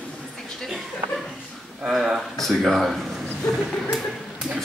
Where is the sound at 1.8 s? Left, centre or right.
Centre.